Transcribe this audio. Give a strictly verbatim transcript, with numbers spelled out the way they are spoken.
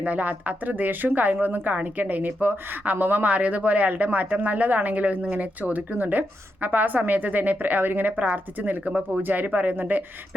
എന്തായാലും അത്ര ദേഷ്യവും കാര്യങ്ങളൊന്നും കാണിക്കണ്ട, ഇനിയിപ്പോൾ അമ്മമ്മ മാറിയതുപോലെ അയാളുടെ മാറ്റം നല്ലതാണെങ്കിലോ എന്നിങ്ങനെ ചോദിക്കുന്നുണ്ട്. അപ്പോൾ ആ സമയത്ത് തന്നെ അവരിങ്ങനെ പ്രാർത്ഥിച്ച് നിൽക്കുമ്പോൾ പൂജാരി പറയുന്നുണ്ട്,